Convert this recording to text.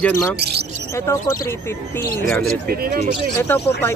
Diyan, ma'am? Ito po 350. 350. Ito po.